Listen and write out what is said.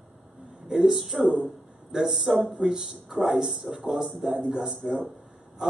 It is true that some preached Christ, of course, the gospel.